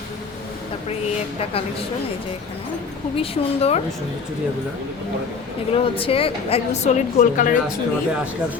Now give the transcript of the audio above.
তারপরে এই একটা কালেকশন, এই যে এখানে খুবই সুন্দর। খুবই সুন্দর চুড়ি এগুলো। এগুলো হচ্ছে একদম সলিড গোল্ড কালারের চুড়ি। আসতে হবে, আসলে।